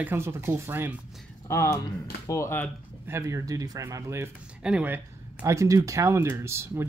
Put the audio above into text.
It comes with a cool frame. Well, heavier duty frame, I believe. Anyway, I can do calendars. Would